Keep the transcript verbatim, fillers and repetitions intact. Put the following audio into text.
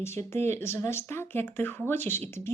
Що ти живеш так, як ти хочеш, і тобі.